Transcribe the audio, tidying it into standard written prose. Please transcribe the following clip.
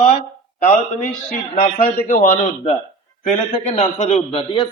হয় তাহলে তুমি নার্সারি থেকে ওয়ানে উঠবা, প্লে থেকে নার্সারি উঠবা, ঠিক আছে?